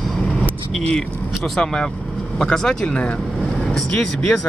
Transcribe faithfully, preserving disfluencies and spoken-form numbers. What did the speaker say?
И, что самое показательное, здесь без